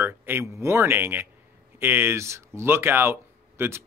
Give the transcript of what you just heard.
A warning is look out, that's